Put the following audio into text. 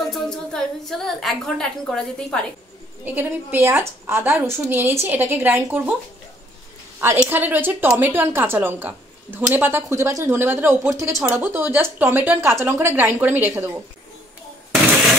চল চল চল চলো, 1 ঘন্টা অ্যাটেন্ড করা যেতেই পারে। এখানে আমি পেঁয়াজ, আদা, রসুন নিয়ে নিয়েছি, এটাকে গ্রাইন্ড করব। আর এখানে রয়েছে টমেটো আর কাঁচা লঙ্কা। ধনে পাতা খুঁজে পাচ্ছি না, ধনে পাতাটা ওপর থেকে ছড়াবো, তো just tomato আর কাঁচা লঙ্কাটা গ্রাইন্ড করে আমি রেখে দেবো।